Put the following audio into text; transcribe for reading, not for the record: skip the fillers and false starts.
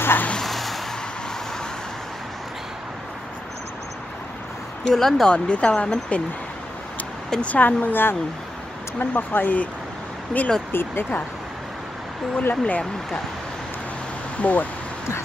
ค่ะ อยู่ลอนดอนอยู่แต่ว่ามันเป็นชานเมือง มันบ่ค่อยมีรถติดเด้อค่ะ ปูนแหลมๆ กะโบสถ์